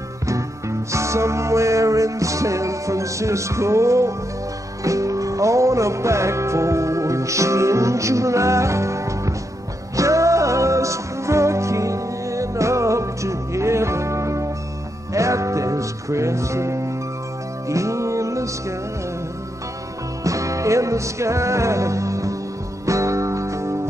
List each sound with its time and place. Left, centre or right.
0.3 s music: right
20.2 s music: right